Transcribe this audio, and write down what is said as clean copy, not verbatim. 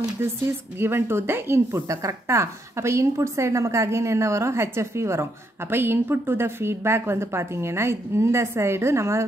This is given to the input, கரெக்டாக? அப்போ input side நமக்கு அகைன் என்ன வரும்? ஹெச்எஃப்இ வரும். அப்போ input to the feedback வந்து பார்த்தீங்கன்னா இந்த சைடு நம்ம.